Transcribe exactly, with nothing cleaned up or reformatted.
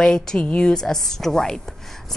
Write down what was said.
Way to use a stripe.